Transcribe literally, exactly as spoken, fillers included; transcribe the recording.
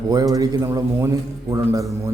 പോയ വഴിക്ക് നമ്മുടെ മോന് കൂടെ ഉണ്ടായിരുന്നു. മോൻ.